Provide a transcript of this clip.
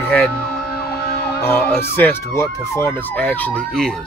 Hadn't assessed what performance actually is.